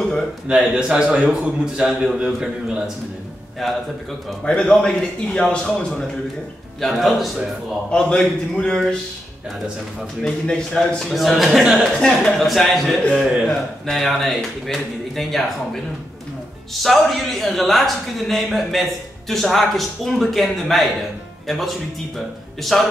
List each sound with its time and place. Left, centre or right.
0.5 s a man's voice: centre
3.6 s a man's voice: centre
4.5 s a man's voice: centre
6.8 s a man's voice: centre
7.9 s a man's voice: centre
10.2 s a man's voice: centre
11.1 s a man's voice: centre
12.0 s a man's voice: centre
13.1 s a man's voice: centre
13.5 s a man's voice: centre
16.8 s a man's voice: centre